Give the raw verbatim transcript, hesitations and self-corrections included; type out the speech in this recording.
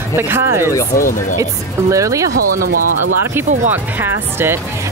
Because it's literally a hole in the wall. It's literally a hole in the wall. A lot of people walk past it.